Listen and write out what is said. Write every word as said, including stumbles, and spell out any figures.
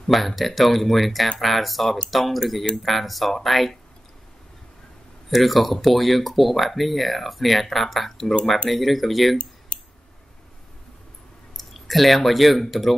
បាទតកតងជាមួយនឹងការប្រើសសរបេតុងឬក៏យើងប្រើសសរដែកឬក៏កម្ពស់យើងខ្ពស់បែបនេះអ្នកគ្នាអាចប្រើប្រាស់ទម្រង់បែបនេះឬក៏យើងឃ្លាំងរបស់យើងទម្រង់។